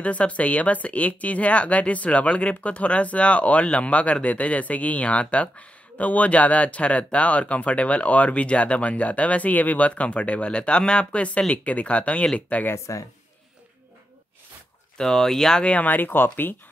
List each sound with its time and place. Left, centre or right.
0.0 s speech: left
15.0 s speech: centre
15.6 s speech: left
15.9 s speech: left